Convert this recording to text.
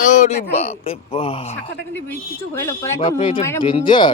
ওরে বাপরে বাপ। শাখাটা খালি কিছু হয়ে লোক বাপরে, এটা ডেঞ্জার।